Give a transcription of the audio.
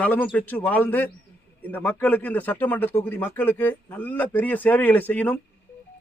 நலமும் பெற்று வாழ்ந்து இந்த மக்களுக்கு, இந்த சட்டமன்ற தொகுதி மக்களுக்கு நல்ல பெரிய சேவைகளை செய்யணும்.